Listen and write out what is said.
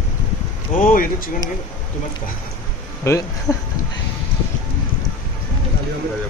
Oh, yate chicken ke too much pa.